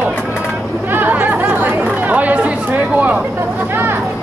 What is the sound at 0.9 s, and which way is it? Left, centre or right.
Chatter, right.